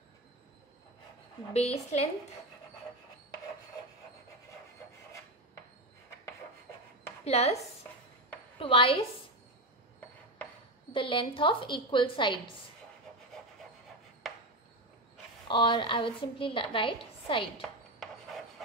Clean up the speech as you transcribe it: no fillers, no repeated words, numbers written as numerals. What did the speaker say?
Base length plus twice the length of equal sides, or I would simply write side.